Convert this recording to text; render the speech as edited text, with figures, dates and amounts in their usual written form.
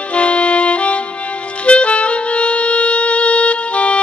(no speech)